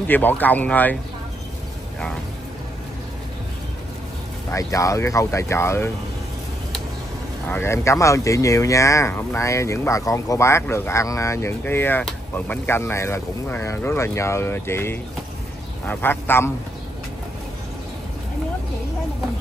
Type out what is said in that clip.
Chị bỏ công thôi. Dạ. Tài trợ, cái khâu tài trợ. Em cảm ơn chị nhiều nha. Hôm nay những bà con cô bác được ăn những cái phần bánh canh này là cũng rất là nhờ chị phát tâm.